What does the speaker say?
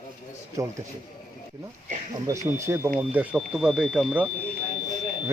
চলতেছে না। আমরা শুনছি এবং আমাদের শক্তভাবে এটা আমরা।